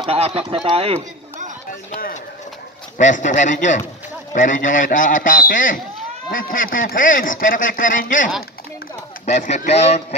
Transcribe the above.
Taapak sa tae. Pass to Carino. Carino ngayon aatake. Good for 2 points para kay Carino. Basket count.